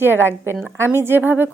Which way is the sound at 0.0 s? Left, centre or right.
Right.